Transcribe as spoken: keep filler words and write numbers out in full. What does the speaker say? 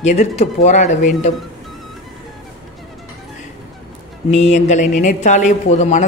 எதிர்த்து போராட வேண்டும். நீ எங்களை நினைத்தாலே போதுமான.